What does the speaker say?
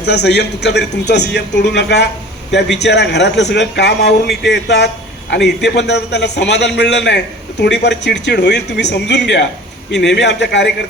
त्यांचा संयम तुटला तरी तुमचा संयम तोडू नका. त्या बिचारा घरातलं सगळं काम आवरून इथे येतात आणि इथे पण त्यांना समाधान मिळलं नाही तर थोडीफार चिडचिड होईल, तुम्ही समजून घ्या. मी नेहमी आमच्या कार्यकर्ते.